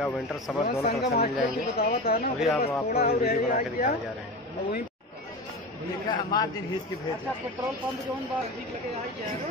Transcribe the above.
Winter summer दोनों collection मिल जाएंगे। अभी आपको ये वीडियो बना के दिखाने जा रहे हैं। अच्छा, पेट्रोल पंप जो।